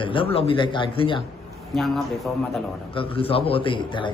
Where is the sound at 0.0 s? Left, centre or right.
Centre.